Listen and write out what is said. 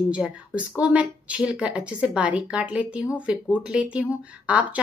Ginger, उसको मैं छील कर अच्छे से बारीक काट लेती हूँ, फिर कूट लेती हूँ। आप।